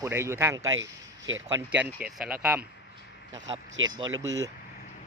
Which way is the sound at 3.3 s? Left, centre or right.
Centre.